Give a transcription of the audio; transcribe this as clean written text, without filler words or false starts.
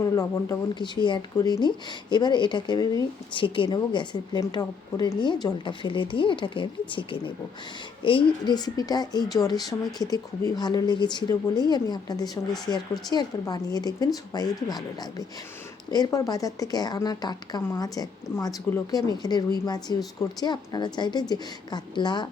লবণ টবণ কিছুই অ্যাড করিনি। এবার এটাকে আমি ছেঁকে নেবো। গ্যাসের ফ্লেমটা অফ করে নিয়ে জলটা ফেলে দিয়ে এটাকে আমি ছেঁকে নেব। এই রেসিপিটা এই জ্বরের সময় খেতে খুবই ভালো লেগেছিলো বলেই আমি আপনাদের সঙ্গে শেয়ার করছি। একবার বানিয়ে দেখবেন, সবাইয়েরই ভালো লাগবে। এরপর বাজার থেকে আনা টাটকা মাছগুলোকে আমি এখানে রুই মাছ ইউজ করছি। আপনারা চাইলে যে কাতলা।